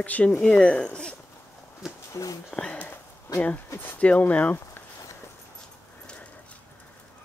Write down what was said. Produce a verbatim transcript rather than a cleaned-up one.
Direction is, yeah, it's still now.